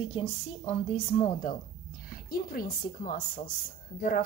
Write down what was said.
We can see on this model. Intrinsic muscles, there are